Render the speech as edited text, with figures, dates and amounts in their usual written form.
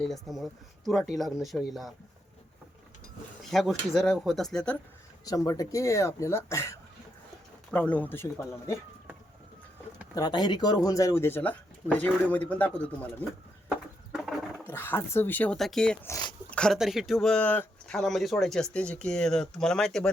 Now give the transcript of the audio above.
असल्यामुळं तुराटी लागणं शेळीला, ह्या गोष्टी जर होत असल्या तर 100% आपल्याला प्रॉब्लेम होतो शेळीपालनामध्ये. तर आता हे रिकवर होऊन जाईल उद्याच्याला, उद्याच्या व्हिडिओमध्ये पण दाखवतो तुम्हाला मी. तर हाच विषय होता की खरं तर ही ट्यूब थानामध्ये सोडायची असते, जे की तुम्हाला माहिती आहे.